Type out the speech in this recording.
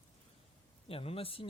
Ні, ну насіння.